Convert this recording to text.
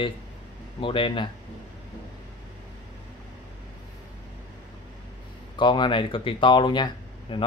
Model nè. Con này cực kỳ to luôn nha. Nó.